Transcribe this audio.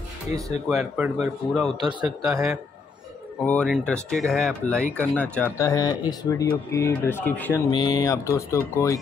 इस रिक्वायरमेंट पर पूरा उतर सकता है और इंटरेस्टेड है, अप्लाई करना चाहता है, इस वीडियो की डिस्क्रिप्शन में आप दोस्तों को।